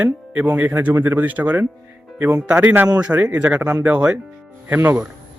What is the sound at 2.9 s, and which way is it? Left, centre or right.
Speech, centre.